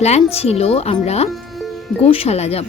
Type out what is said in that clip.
Plan ছিল আমরা গোশালা যাব।